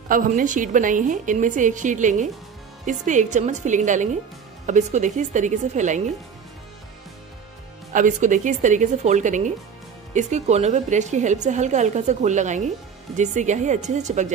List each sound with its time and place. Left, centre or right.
0.1 s a woman's voice: right
7.9 s a woman's voice: right